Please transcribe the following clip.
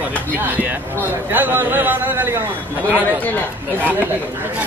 Red meat நிறைய. இந்த.